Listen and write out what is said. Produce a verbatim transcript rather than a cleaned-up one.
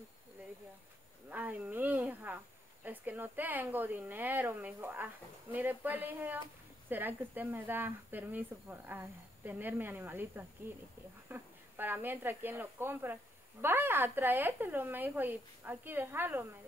Le dije, ay, mija, es que no tengo dinero, me dijo. Ah, mire pues, le dije yo, ¿será que usted me da permiso por ah, tener mi animalito aquí? Le dije yo, para mientras quien lo compra. Vaya, tráetelo, me dijo, y aquí déjalo, me dijo.